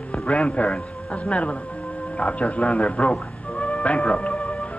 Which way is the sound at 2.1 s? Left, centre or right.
Left.